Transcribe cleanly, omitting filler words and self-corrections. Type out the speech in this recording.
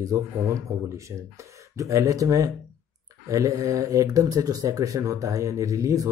Of ovum ovulation. जो LH में एकदम से जो सेक्रेशन होता है यानी रिलीज।